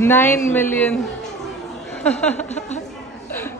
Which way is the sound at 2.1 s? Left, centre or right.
Centre.